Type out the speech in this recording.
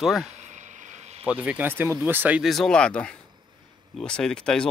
Pode ver que nós temos duas saídas isoladas, ó. Duas saídas que tá isolada.